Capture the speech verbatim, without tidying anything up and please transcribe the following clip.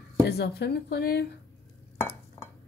اضافه می‌کنیم.